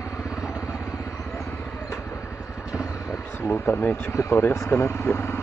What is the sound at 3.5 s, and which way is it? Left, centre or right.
Speech, left.